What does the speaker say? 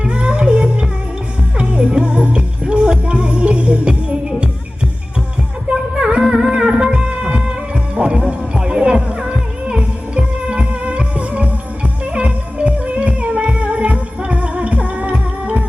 ยังไงให้เธอเข้าใจฉันดี จ้องตาก็แล้ว ปล่อยเลยปล่อยเลย ไม่เห็นมีวี่แววรักเปิดเผย